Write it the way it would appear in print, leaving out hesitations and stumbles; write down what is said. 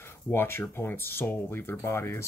Watch your opponent's soul leave their bodies.